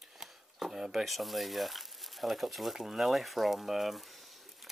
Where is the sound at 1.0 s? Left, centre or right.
Centre.